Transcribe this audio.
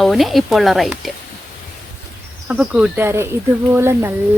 ഇപ്പോൾ ഉള്ള റേറ്റ്. അപ്പോൾ കൂട്ടുകാരെ, ഇതുപോലെ നല്ല